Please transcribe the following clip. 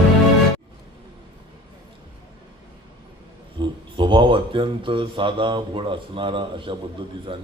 स्वभाव अत्यंत साधा भोळा असणारा अशा पद्धतीचा.